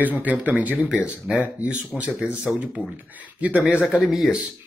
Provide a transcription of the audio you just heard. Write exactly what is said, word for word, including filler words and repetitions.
Mesmo tempo também de limpeza, né? Isso com certeza é saúde pública. E também as academias.